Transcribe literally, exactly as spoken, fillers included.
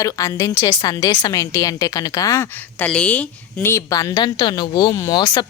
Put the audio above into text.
అందించే సందేశం ఏంటి అంటే కనుక, తల్లి, నీ బంధంతో నువ్వు మోస.